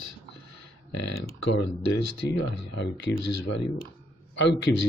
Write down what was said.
And current density, I will keep this value. I will keep this.